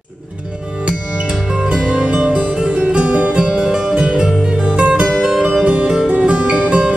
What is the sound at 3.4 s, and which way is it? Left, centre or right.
Music, centre.